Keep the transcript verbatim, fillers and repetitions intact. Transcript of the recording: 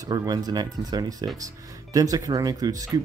Or wins in nineteen seventy-six. Dimsa can run include Scoop.